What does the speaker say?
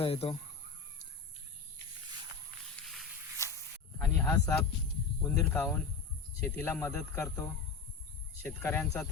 येतो आणि हा साप उंदीर खाऊन शेतीला मदत करतो शेतकऱ्यांचा.